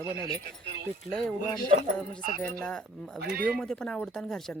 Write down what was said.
बनवले. पिठलं एवढं आमच्यात म्हणजे सगळ्यांना व्हिडिओमध्ये पण आवडतं आणि घरच्यांना.